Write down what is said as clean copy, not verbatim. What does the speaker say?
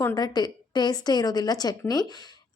ಟೇಸ್ಟೇ ಇರೋದಿಲ್ಲ ಚಟ್ನಿ.